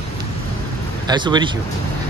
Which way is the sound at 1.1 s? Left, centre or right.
Centre.